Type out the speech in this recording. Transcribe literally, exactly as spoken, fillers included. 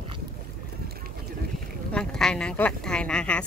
กำลังถ่ายหนังกำลังถ่ายหนังหา